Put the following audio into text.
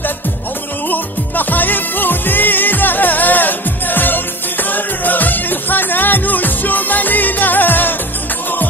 عمرهم ما هيبقوا لينا. الحنان والشوق مالينا.